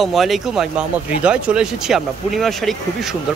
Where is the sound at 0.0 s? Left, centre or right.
Centre.